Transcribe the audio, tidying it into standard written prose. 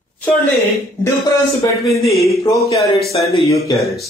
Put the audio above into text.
చూడండి, difference between the prokaryotes and eukaryotes.